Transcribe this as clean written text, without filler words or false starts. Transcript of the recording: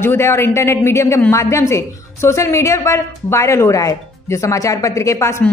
मौजूद है और इंटरनेट मीडियम के माध्यम से सोशल मीडिया पर वायरल हो रहा है, जो समाचार पत्र के पास।